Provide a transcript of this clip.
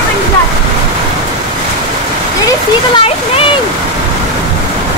Did you see the lightning?